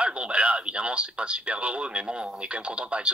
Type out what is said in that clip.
Bon, bah là, évidemment, c'est pas super heureux, mais bon, on est quand même content de parler de ce